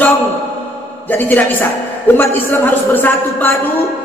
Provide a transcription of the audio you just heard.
Jadi tidak bisa. Umat Islam harus bersatu padu.